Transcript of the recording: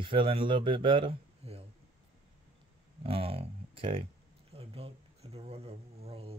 You feeling a little bit better? Yeah. Oh, okay. I'm not going to run around.